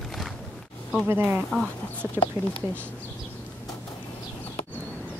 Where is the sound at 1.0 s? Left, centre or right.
Right.